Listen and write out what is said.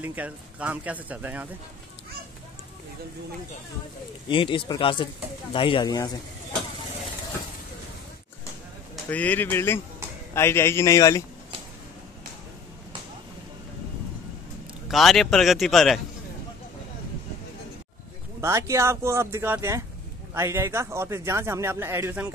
Building का काम कैसे चल रहा है यहाँ पे, ईंट इस प्रकार से ढाई जा रही है यहाँ से। तो ये रही बिल्डिंग ITI की नई वाली, कार्य प्रगति पर है। बाकी आपको अब दिखाते हैं ITI का ऑफिस जहाँ से हमने अपना एडमिशन।